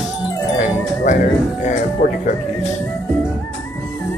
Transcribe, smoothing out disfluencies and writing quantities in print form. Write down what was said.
And lanterns and fortune cookies.